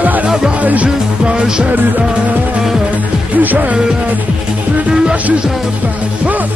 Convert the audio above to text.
Rising, I set it up. You tell them, in the ashes and back.